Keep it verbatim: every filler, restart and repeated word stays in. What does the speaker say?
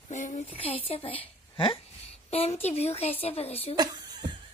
মই এমনিতে খাইছে পাই। হে? মই এমনিতে বিহু খাইছে পাই গৈছো।